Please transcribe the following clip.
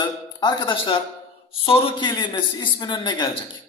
Arkadaşlar, soru kelimesi ismin önüne gelecek.